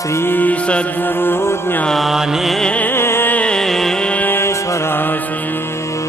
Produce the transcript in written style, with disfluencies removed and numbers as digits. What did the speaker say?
Shri Sadguru ज्ञानेश्वराशी.